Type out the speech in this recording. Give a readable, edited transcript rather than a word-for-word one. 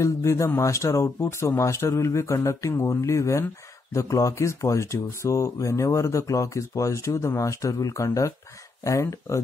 Will be the master output. So master will be conducting only when the clock is positive. So whenever the clock is positive, the master will conduct, and